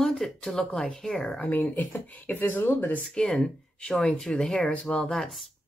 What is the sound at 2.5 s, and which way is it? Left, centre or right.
Speech, left.